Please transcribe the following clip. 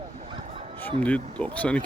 Şimdi 92.